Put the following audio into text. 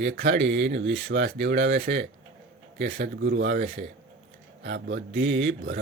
દેખાડીને વિશ્વાસ દેવડાવે છે કે સદગુરુ આવે છે. આ બધી.